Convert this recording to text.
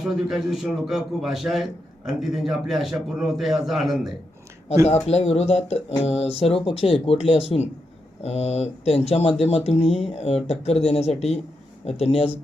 राष्ट्रवादी विकास दृष्टीने लोक खूप आशा आहेत आणि ती त्यांची आपली आशा पूर्ण होते याचा आनंद आहे. आता आपल्या विरोधात सर्व पक्ष एकवटले असून त्यांच्या माध्यमातूनही टक्कर देण्यासाठी त्यांनी आज.